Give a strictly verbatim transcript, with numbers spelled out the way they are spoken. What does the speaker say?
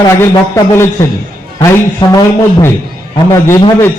আগের বক্তা বলেছেন, এই সময়ের মধ্যে আমরা যেভাবে।